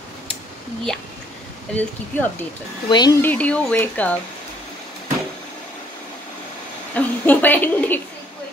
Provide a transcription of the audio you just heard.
Yeah, I will keep you updated. When did you wake up? When did?